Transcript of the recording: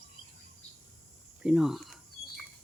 พี่น้อง